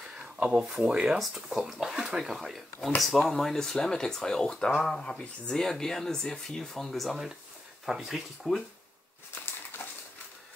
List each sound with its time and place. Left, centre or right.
0.6 s speech: centre
5.0 s speech: centre
9.8 s a sound: left